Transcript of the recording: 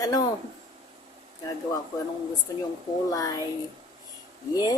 Ano, gagawa ko anong gusto niyong kulay. Yes.